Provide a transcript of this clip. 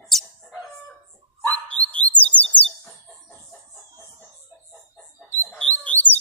(no speech)